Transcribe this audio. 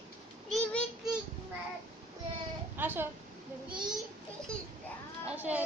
আসো আসো।